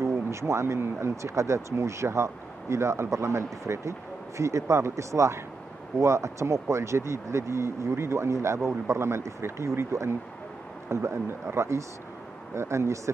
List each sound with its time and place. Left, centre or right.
0.0 s speech: right